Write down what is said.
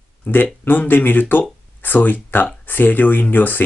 で、飲んでみると、そういった清涼飲料水。